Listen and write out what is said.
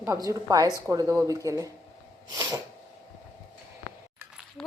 ভাবছি একটু পায়েস করে দেবো বিকেলে।